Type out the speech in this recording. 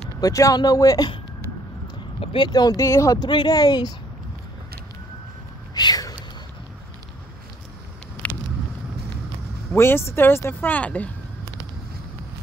But y'all know what? A bitch don't did her 3 days. Wednesday, Thursday, Friday.